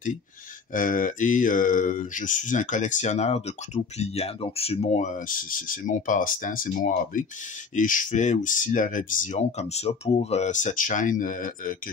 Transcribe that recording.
Et je suis un collectionneur de couteaux pliants, donc c'est mon passe-temps, c'est mon hobby. Et je fais aussi la révision comme ça pour cette chaîne que